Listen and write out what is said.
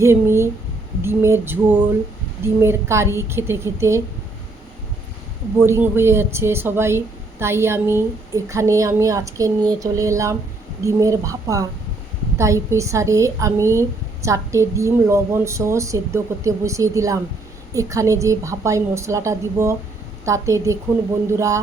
একঘেয়েমি ডিমের ঝোল, ডিমের কারি খেতে খেতে বোরিং হয়ে যাচ্ছে সবাই। তাই আমি এখানে আজকে নিয়ে চলে এলাম ডিমের ভাপা। তাই প্রেসারে আমি 4টে ডিম লবণ সহ সেদ্ধ করতে বসিয়ে দিলাম। এখানে যে ভাপায় মশলাটা দিব তাতে দেখুন বন্ধুরা।